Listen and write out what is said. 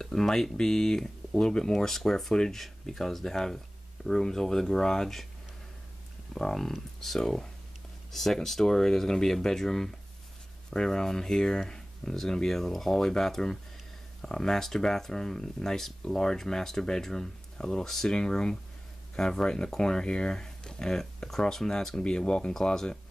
It might be a little bit more square footage because they have rooms over the garage. So second story, there's going to be a bedroom right around here. And there's going to be a little hallway bathroom, a master bathroom, nice large master bedroom, a little sitting room kind of right in the corner here. And across from that, it's going to be a walk-in closet.